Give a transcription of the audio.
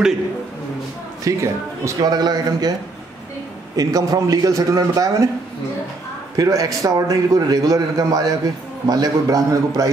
ठीक है। उसके बाद अगला आइटम क्या है? Income from legal settlement बताया मैंने। फिर एक्स्ट्रा ऑर्डिनरी कोई रेगुलर इनकम आ जाए, फिर मान लिया कोई ब्रांच में कोई प्राइस।